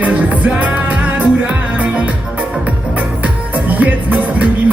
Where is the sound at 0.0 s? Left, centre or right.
Right.